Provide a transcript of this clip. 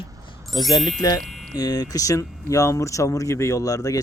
Özellikle kışın yağmur, çamur gibi yollarda.